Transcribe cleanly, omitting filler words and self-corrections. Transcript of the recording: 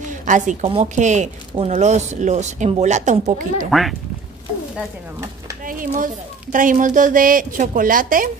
Así como que uno los embolata un poquito. Gracias, mi amor. Trajimos dos de chocolate.